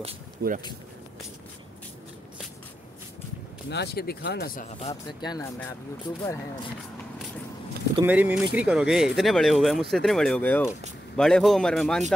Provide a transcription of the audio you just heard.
पूरा। नाच के दिखाओ ना साहब, आपका क्या नाम है? आप यूट्यूबर हैं। तो तुम मेरी मिमिक्री करोगे? इतने बड़े हो गए, मुझसे इतने बड़े हो गए हो, बड़े हो उम्र में मानता।